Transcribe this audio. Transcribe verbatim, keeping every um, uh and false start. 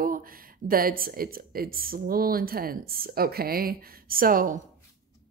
That's it's, it's a little intense, okay? So